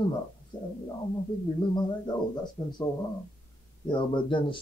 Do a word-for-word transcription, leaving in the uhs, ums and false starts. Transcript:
I said, I don't know if we can remember how that goes. That's been so long. You know, but then.